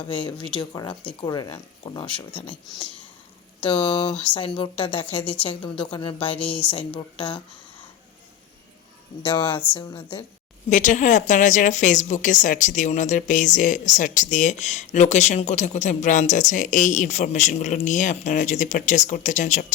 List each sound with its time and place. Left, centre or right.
0.1 s a woman's voice: left
3.6 s a woman's voice: left
6.4 s speech: centre
6.7 s a woman's voice: left
9.2 s a woman's voice: left
10.7 s a woman's voice: left